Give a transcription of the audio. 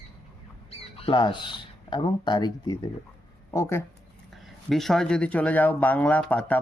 Plus এবং তারিখ দিয়ে দেবে। ওকে, বিষয় যদি চলে যাও, বাংলা পাতা।